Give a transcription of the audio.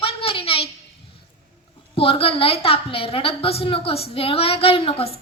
पण घरी नाहीत. पोरग लय तापलंय, रडत बसू नकोस, वेळ वाया घालू नकोस.